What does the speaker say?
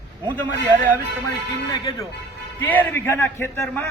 હું તમારી હારે આવીશ, તમારી ટીમને કહેજો, 13 વીઘાના ખેતરમાં.